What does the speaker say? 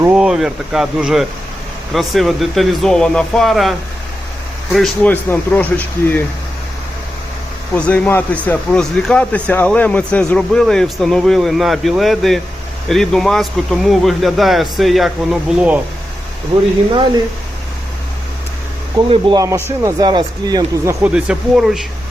Rover, така дуже красива деталізована фара. Прийшлось нам трошечки позайматися, порозлікатися, але ми це зробили і встановили на біледи рідну маску, тому виглядає все, як воно було в оригіналі. Коли була машина, зараз клієнт знаходиться поруч.